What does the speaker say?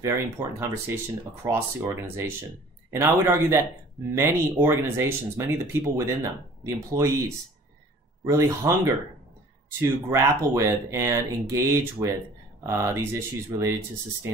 Very important conversation across the organization. And I would argue that many organizations, many of the people within them, the employees, really hunger to grapple with and engage with these issues related to sustainability.